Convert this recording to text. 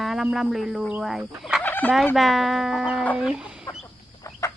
ร่ำร่ำรวยๆ บ๊ายบาย